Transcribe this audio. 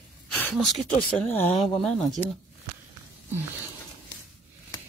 Mosquito sẹ mwẹ a, wa ma na je na.